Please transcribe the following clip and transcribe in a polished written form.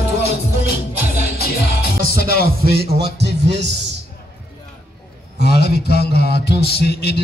Ambassador waffe owa TVS alabika nga atuuse.